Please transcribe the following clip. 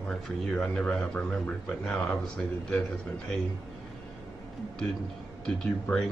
Weren't for you, I never have remembered. But now, obviously, the debt has been paid. Did you bring